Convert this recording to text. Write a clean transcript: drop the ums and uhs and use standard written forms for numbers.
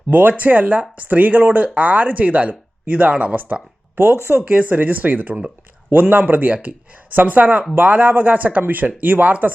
ബോച്ചെയല്ല, സ്ത്രീകളോട് ആര് ചെയ്താലും ഇതാണ് അവസ്ഥ. POCSO case register ചെയ്തിട്ടുണ്ട്, ഒന്നാം പ്രതിയാക്കി. സംസ്ഥാന ബാലാവകാശ കമ്മീഷൻ ഈ വാർത്ത.